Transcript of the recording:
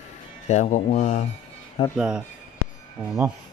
Thì em cũng rất là mong.